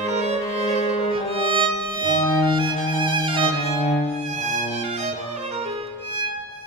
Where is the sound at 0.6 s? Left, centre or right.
Left.